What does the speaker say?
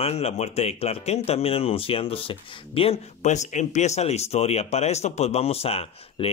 La muerte de Clark Kent también anunciándose. Bien, pues empieza la historia. Para esto pues vamos a leer.